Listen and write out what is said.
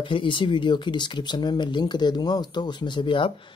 फिर इसी वीडियो की डिस्क्रिप्शन में मैं लिंक दे दूंगा, तो उसमें से भी आप।